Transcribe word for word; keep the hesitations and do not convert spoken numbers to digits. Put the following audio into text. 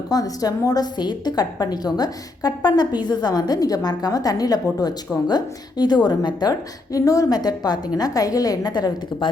இருக்கும். அந்த ஸ்டெம்மோடு சேர்த்து கட் பண்ணிக்கோங்க. கட் பண்ண பீசஸை வந்து நீங்கள் மறக்காமல் தண்ணியில் போட்டு வச்சுக்கோங்க. இது ஒரு மெத்தட். இன்னொரு மெத்தட் பார்த்தீங்கன்னா, கைகளில் எண்ணெய் தடவத்துக்கு.